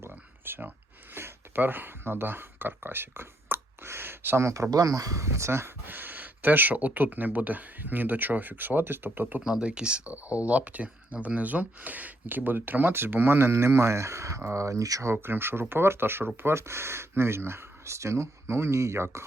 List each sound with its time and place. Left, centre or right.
0.0 s a sound: right
4.4 s speech: right
4.7 s speech: right
9.4 s speech: centre; by 15.0 s right
15.0 s speech: right